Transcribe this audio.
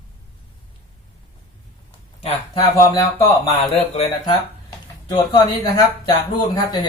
อ่ะถ้าพร้อมแล้วก็มาเริ่มกันเลยนะครับ โจทย์ข้อนี้นะครับจากรูปนะครับจะเห็น